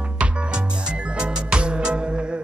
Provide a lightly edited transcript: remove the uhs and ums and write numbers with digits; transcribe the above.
And I love her.